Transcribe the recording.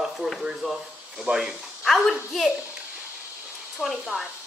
4 threes off. What about you? I would get 25.